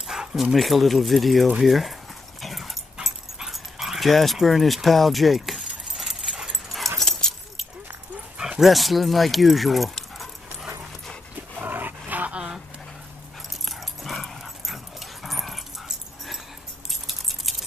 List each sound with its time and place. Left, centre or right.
0.0 s speech: centre
2.4 s dog: centre
7.0 s keys jangling: centre
8.4 s speech: centre
11.6 s dog: right
12.4 s a sound: centre
13.7 s dog: centre
16.9 s keys jangling: centre